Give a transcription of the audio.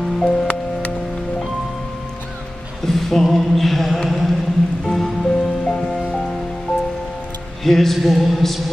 The phone had rung. His voice.